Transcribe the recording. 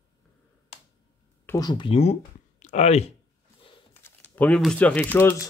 Trop choupinou. Allez. Premier booster, quelque chose.